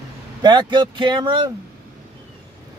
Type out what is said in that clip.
Backup camera.